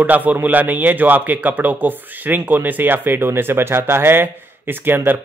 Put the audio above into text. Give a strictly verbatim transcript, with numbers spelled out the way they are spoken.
Soda formula नहीं है जो आपके कपड़ों को श्रिंक होने से या फेड होने से बचाता है। इसके अंदर।